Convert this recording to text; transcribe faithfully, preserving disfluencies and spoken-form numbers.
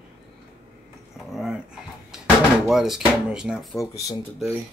All right. I don't know why this camera is not focusing today.